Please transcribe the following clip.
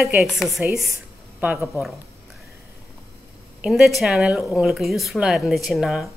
Exercise பார்க்க போகிறோம். இந்த சேனல் உங்களுக்கு யூஸ்ஃபுல்லாக இருந்துச்சுன்னா